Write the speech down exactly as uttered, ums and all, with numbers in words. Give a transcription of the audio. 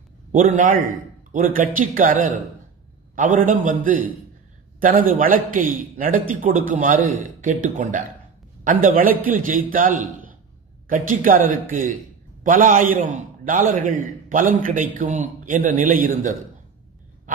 ஒரு நாள் ஒரு கட்சிக்காரர் அவரிடம் வந்து தனது வழக்கை நடத்தி கொடுக்குமாறு கேட்டுக்கொண்டார். அந்த வழக்கில் ஜெயித்தால் கட்சிக்காரருக்கு பல ஆயிரம் டாலர்கள் பலன் கிடைக்கும் என்ற நிலை இருந்தது.